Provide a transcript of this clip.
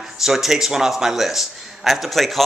So it takes one off my list. I have to play Call.